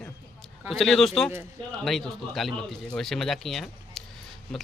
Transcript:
तो चलिए दोस्तों, नहीं दोस्तों गाली मत दीजिएगा, वैसे मजाक किए हैं।